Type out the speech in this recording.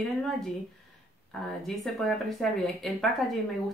Mírenlo allí. Allí se puede apreciar bien. El packaging me gusta.